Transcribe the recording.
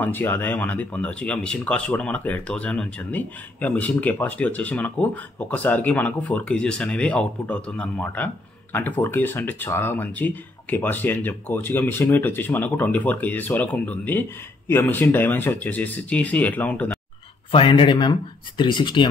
మంచి ఆదాయం అనేది పొందవచ్చు. ఇక మిషన్ కాస్ట్ కూడా మనకు 8,000 ఉంటుంది. ఇక మిషన్ కెపాసిటీ వచ్చేసి మనకు ఒక్కసారికి మనకు 4 kgs అనేది అవుట్పుట్ అవుతుంది అనమాట. అంటే 4 kgs అంటే చాలా మంచి కెపాసిటీ అని చెప్పుకోవచ్చు. ఇక మిషన్ వెయిట్ వచ్చేసి మనకు 24 kgs వరకు ఉంటుంది. ఇక మిషన్ డైమెన్షన్ వచ్చేసి ఎట్లా ఉంటుంది, 500 mm, 360.